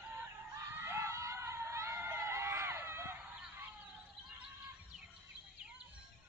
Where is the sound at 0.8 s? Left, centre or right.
Right.